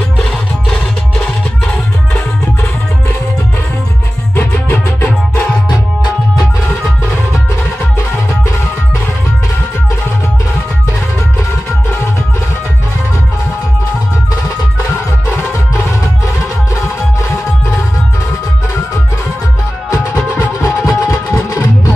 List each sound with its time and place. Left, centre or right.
4.4 s music: left
20.3 s music: left
21.3 s music: left